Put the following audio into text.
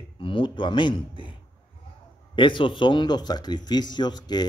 mutuamente. Esos son los sacrificios que